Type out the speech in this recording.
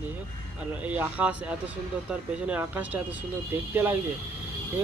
আর এই আকাশ এত সুন্দর, তার পেছনে আকাশটা এত সুন্দর দেখতে লাগছে।